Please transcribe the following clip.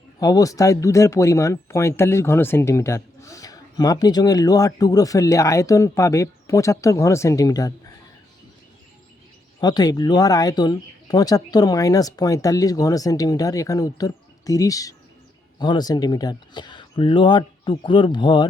অবস্থায় দুধের পরিমাণ 45 ঘন সেন্টিমিটার। মাপনি চোঙে লোহার টুকরো ফেললে আয়তন পাবে 75 ঘন সেন্টিমিটার। অতএব লোহার আয়তন 75 মাইনাস 45 ঘন সেন্টিমিটার, এখানে উত্তর 30 ঘন সেন্টিমিটার। লোহার টুকরোর ভর।